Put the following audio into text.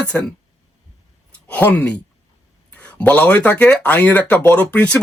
হননি। বলা হয়ে থাকে আইনের একটা বড় প্রিন্সিপাল।